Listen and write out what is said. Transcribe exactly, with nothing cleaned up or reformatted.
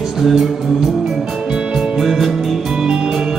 The room with a needle.